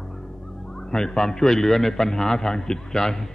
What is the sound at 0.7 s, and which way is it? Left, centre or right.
A man's voice, centre.